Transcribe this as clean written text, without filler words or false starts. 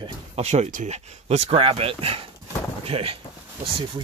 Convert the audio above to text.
Okay, I'll show it to you. Let's grab it. Okay, let's see if we